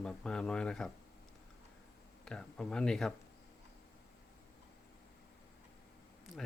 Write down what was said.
หรับฮานอยนะครับ ก็ประมาณนี้ครับ